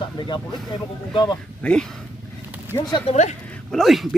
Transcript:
May gapulit kay mo kuguga ba. Lagi. Yun sat na mo. Wala oy.